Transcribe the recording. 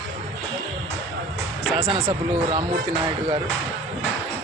శాసనసభ్యులు రామ్మూర్తి నాయుడు గారు.